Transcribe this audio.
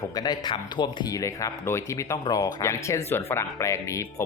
ผมก็ได้ทำท่วมทีเลยครับ โดยที่ไม่ต้องรอครับ อย่างเช่นสวนฝรั่งแปลงนี้ผม